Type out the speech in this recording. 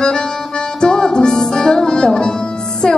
Todos cantam seu.